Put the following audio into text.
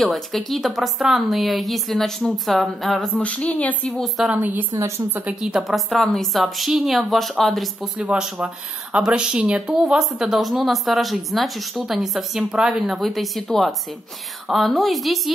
Какие-то пространные, если начнутся размышления с его стороны, если начнутся какие-то пространные сообщения в ваш адрес после вашего обращения, то вас это должно насторожить, значит, что-то не совсем правильно в этой ситуации. Ну и здесь